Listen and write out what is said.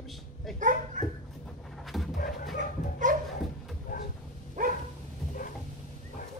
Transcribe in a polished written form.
Hey.